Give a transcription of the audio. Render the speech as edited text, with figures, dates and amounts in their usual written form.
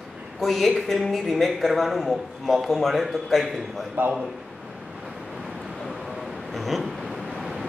કોઈ એક ફિલ્મની રીમેક કરવાનો મોકો મળે તો કઈ ફિલ્મ હોય? બાહુબલી. હમ.